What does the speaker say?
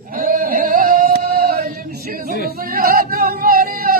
يمشي.